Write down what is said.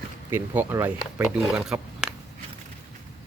เป็นเพราะอะไรไปดูกันครับ